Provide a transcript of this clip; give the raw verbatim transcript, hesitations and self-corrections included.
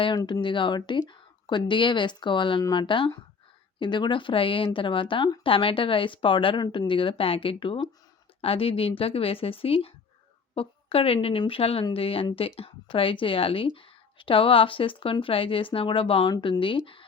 ఉంటుంది కాబట్టి కొద్దిగా వేసుకోవాలన్నమాట. ఇది కూడా ఫ్రై అయిన తర్వాత tomato rice powder ఉంటుంది కదా ప్యాకెటు, అది దీంట్లోకి వేసేసి ఒక్క రెండు నిమిషాలు ఉంది అంతే ఫ్రై చేయాలి. స్టవ్ ఆఫ్ చేసుకొని ఫ్రై చేసినా కూడా బాగుంటుంది.